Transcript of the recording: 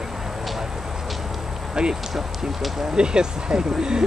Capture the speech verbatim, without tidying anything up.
I get kicked off the team so fast. Yeah, same.